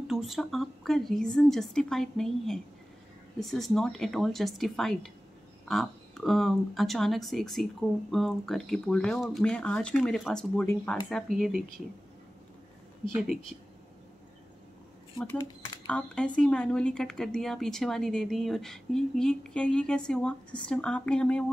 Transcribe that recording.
दूसरा, आपका reason justified नहीं है। This is not at all justified. आप अचानक से एक सीट को करके बोल रहे हो और मैं आज भी मेरे पास बोर्डिंग पास है, आप ये देखिए, ये देखिए, मतलब आप ऐसे ही मैनुअली कट कर दिया, पीछे वाली दे दी, और ये कैसे हुआ सिस्टम? आपने हमें वो।